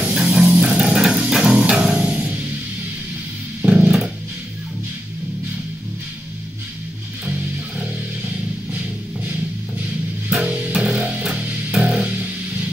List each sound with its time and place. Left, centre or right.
0.1 s music: centre
3.6 s music: right
8.3 s music: right
10.3 s music: centre